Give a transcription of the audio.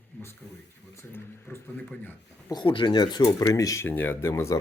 московитів? Оце мені просто непонятно. Походження цього приміщення, де ми зараз.